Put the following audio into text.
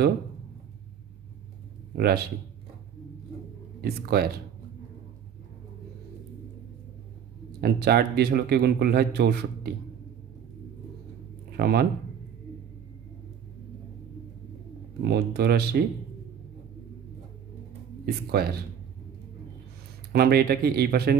রাশি স্কোয়ার। 4 দিয়ে 16কে গুণ করলে হয় 64 সমান মধ্যরাশি স্কোয়ার। এখন আমরা এটাকে এই পাশে।